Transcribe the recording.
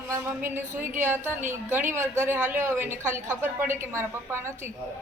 મારા મમ્મીને સૂઈ ગયા હતા ને ઘણી વાર ઘરે હાલ્યો હવે ને ખાલી ખબર પડે કે મારા પપ્પા નથી.